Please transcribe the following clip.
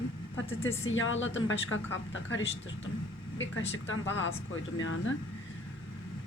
Patatesi yağladım, başka kapta karıştırdım. Bir kaşıktan daha az koydum yağını.